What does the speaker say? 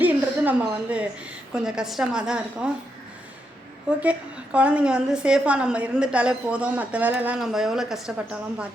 நம்ம வந்து கொஞ்சம் கஷ்டமாக தான் இருக்கும். ஓகே, குழந்தைங்க வந்து சேஃபாக நம்ம இருந்துட்டாலே போதும். மற்ற வேலையெல்லாம் நம்ம எவ்வளோ கஷ்டப்பட்டாலும் பார்த்து.